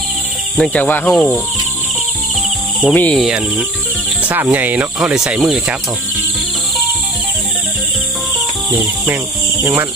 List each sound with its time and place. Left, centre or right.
0.5 s speech: centre
1.0 s cricket: centre
2.9 s speech: left
3.3 s speech: centre
4.4 s speech: right
5.0 s speech: centre
9.6 s cricket: right